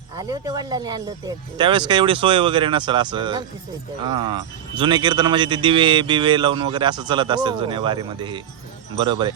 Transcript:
आले होते, वडिलांनी आणलं ते. त्यावेळेस काही एवढी सोय वगैरे नसेल असं. नव्हती सोय त्यावेळेस. हा, जुने कीर्तन म्हणजे ते दिवे बिवे लावून वगैरे असं चालत असेल जुन्या वारीमध्ये हे. बरोबर आहे.